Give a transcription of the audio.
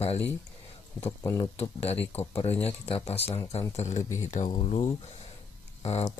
Kembali untuk penutup dari kopernya kita pasangkan terlebih dahulu.